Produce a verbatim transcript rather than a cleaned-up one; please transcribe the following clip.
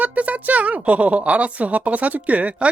것도 사줘. 허허, 알았어. 아빠가 사줄게. 아,